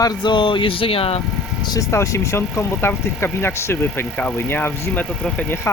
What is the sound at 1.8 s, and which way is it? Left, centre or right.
Speech, left.